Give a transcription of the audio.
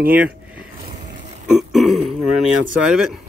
Here, around the outside of it.